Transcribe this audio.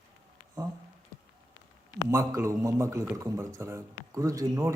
ಮಕ್ಕಳು ಮೊಮ್ಮಕ್ಕಳು ಕರ್ಕೊಂಬರ್ತಾರೆ. ಗುರುಜಿ ನೋಡ್ರಿ.